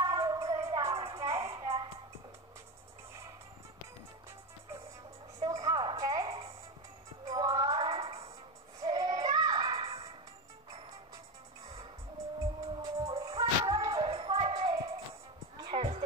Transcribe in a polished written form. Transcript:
We'll go down, okay? Yeah. Still count, okay? 1, 2, down! Ooh, it's quite low, but it's quite big. Carrot's.